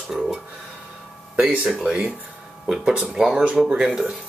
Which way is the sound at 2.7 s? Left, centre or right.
Centre.